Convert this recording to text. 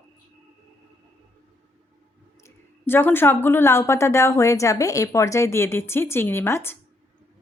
যখন সবগুলো লাউ পাতা দেওয়া হয়ে যাবে, এই পর্যায়ে দিয়ে দিচ্ছি চিংড়ি মাছ।